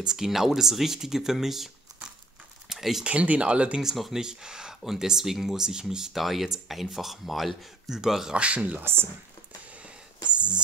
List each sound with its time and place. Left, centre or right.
0.0 s speech: centre
2.7 s a sound: centre
3.1 s speech: right
3.8 s speech: centre
4.2 s speech: centre
6.1 s speech: centre
8.3 s speech: right
9.7 s a sound: right